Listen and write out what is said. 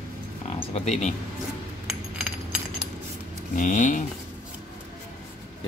Nah, seperti ini. Nih.